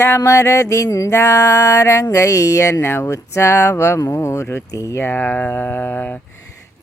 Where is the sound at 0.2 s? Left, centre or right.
Left.